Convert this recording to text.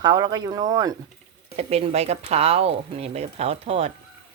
เพราแล้วก็อยู่โน่น จะเป็นใบกะเพรานี่ใบกะเพราทอด